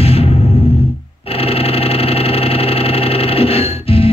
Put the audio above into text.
(no speech)